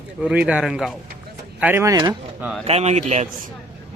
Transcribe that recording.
रुई धारणगाव. अरे माने ना? काय मागितले आज?